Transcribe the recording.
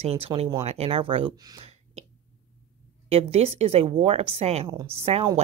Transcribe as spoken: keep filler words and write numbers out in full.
twenty-one, and I wrote, if this is a war of sound, sound